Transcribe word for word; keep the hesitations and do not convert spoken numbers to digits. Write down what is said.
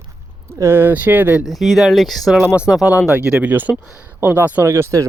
Ee, şeye de liderlik sıralamasına falan da girebiliyorsun. Onu daha sonra gösteririm.